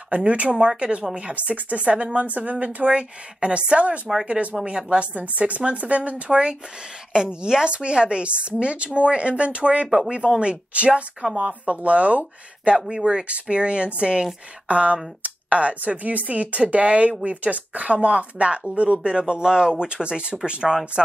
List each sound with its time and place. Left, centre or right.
0.1 s speech: right
0.6 s speech: right
9.8 s speech: centre
10.4 s speech: right